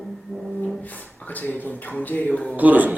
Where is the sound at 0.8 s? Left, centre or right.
Left.